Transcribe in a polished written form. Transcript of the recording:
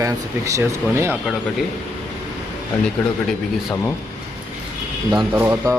Fans fix చేసుకొని అక్కడొకటి and ఇక్కడ ఒకటి బిగిస్తాము. దాని తర్వాత.